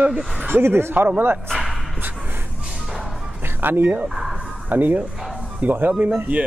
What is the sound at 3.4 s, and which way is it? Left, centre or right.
Speech, right.